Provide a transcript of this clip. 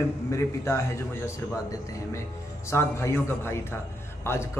मेरे पिता हैं जो मुझे आशीर्वाद देते हैं। मैं 7 भाइयों का भाई था। आज।